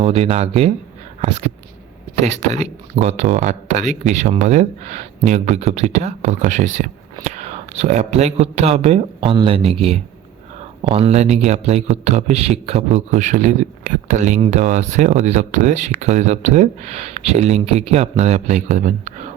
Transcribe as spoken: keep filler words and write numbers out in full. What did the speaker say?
দিন আগে, আজকে তেইশ তারিখ, গত আট তারিখ ডিসেম্বরের নিয়োগ বিজ্ঞপ্তিটা প্রকাশ হয়েছে। সো অ্যাপ্লাই করতে হবে অনলাইনে গিয়ে, অনলাইনে গিয়ে অ্যাপ্লাই করতে হবে। শিক্ষা প্রকৌশলীর একটা লিঙ্ক দেওয়া আছে অধিদপ্তরের, শিক্ষা অধিদপ্তরের, সেই লিঙ্কে গিয়ে আপনারা অ্যাপ্লাই করবেন।